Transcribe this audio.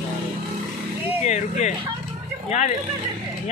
रुकिए रुकिए, यहाँ।